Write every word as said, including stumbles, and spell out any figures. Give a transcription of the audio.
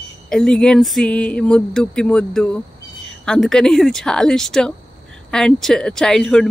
ఎలిగెన్సీ, ముద్దుకి ముద్దు, అందుకని ఇది చాలా ఇష్టం. And childhood.